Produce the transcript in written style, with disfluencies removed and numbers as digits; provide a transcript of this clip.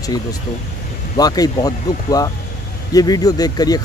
चाहिए दोस्तों। वाकई बहुत दुख हुआ ये वीडियो देखकर, ये।